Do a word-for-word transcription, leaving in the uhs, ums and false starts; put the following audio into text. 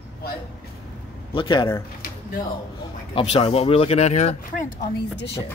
What? Look at her. No. Oh my goodness. I'm sorry, what were we looking at here? The print on these dishes.